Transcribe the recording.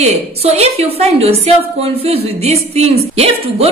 So if you find yourself confused with these things, you have to go.